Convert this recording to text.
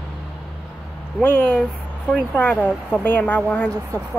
Wins free product for being my 100 subscribers.